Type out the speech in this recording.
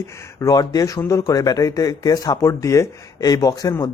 Rod দিয়ে সুন্দর করে ব্যাটারিটাকে সাপোর্ট দিয়ে এই বক্সের মধ্যে।